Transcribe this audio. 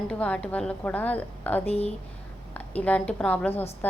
వాటి వల్ల కూడా అది ఇలాంటి ప్రాబ్లమ్స్ వస్తాయి.